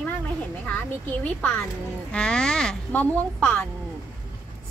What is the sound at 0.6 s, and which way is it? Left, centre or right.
A woman's voice, left.